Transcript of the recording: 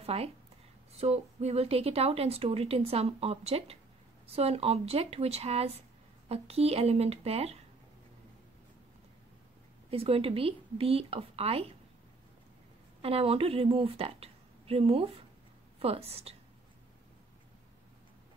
I. So we will take it out and store it in some object. So an object which has a key element pair is going to be B of I, and I want to remove that. Remove first.